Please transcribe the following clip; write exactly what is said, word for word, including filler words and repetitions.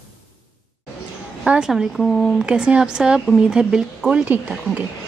अस्सलाम वालेकुम, कैसे हैं आप सब? उम्मीद है बिल्कुल ठीक ठाक होंगे।